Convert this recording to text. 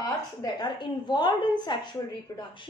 Parts that are involved in sexual reproduction.